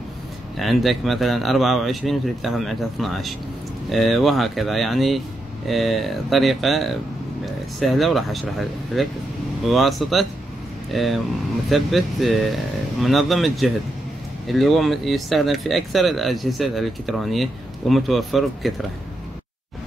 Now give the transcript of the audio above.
عندك مثلا 24 وتريد تاخذ من عندها 12، وهكذا. يعني طريقة سهلة وراح أشرح لك بواسطة مثبت منظم الجهد اللي هو يستخدم في أكثر الأجهزة الإلكترونية ومتوفر بكثرة.